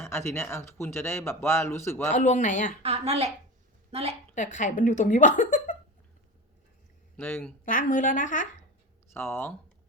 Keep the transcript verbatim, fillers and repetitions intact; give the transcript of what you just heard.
อาทีเนี้ยอ่ะคุณจะได้แบบว่ารู้สึกว่า เอาลวงไหนอ่ะ อ่ะนั่นแหละ นั่นแหละ แต่ไข่มันอยู่ตรงนี้วะ หนึ่ง ล้างมือแล้วนะคะ สอง